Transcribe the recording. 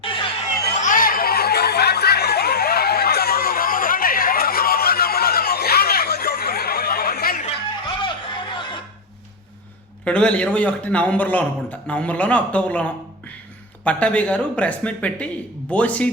2021 నవంబర్లో అనుకుంటా, నవంబర్లోనో అక్టోబర్లోనో పట్టాభి గారు ప్రెస్ మీట్ పెట్టి బోసి.